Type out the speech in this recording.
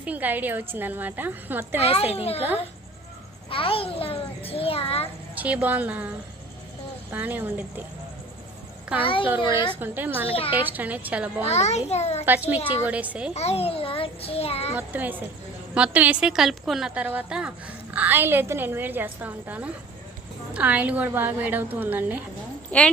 ఇంకా ఐడియా వచ్చిందనమాట. మొత్తం వేసాయి దీంట్లో. చీ బాగుందా? బాగానే ఉండిద్ది. కార్న్ఫ్లోర్ కూడా వేసుకుంటే మనకి టేస్ట్ అనేది చాలా బాగుండిద్ది. పచ్చిమిర్చి కూడా వేసాయి. మొత్తం వేసాయి. మొత్తం వేసి కలుపుకున్న తర్వాత ఆయిల్ అయితే నేను వేడి చేస్తూ ఉంటాను. ఆయిల్ కూడా బాగా వేడవుతూ ఉందండి.